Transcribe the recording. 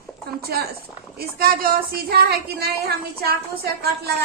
हम इसका जो सीधा है कि नहीं, हम चाकू से कट लगा।